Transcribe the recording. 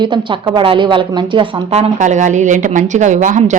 జీవితం చక్కబడాలి, వాళ్ళకి మంచిగా సంతానం కలగాలి, లేదంటే మంచిగా వివాహం.